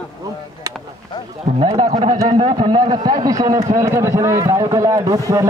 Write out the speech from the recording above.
पुन्हा एकदा खोटा चेंडू, पुन्हा एकदा त्याच दिशेने, स्क्वेअरच्या दिशेने ड्राईव्ह केला, डीप स्क्वेअर.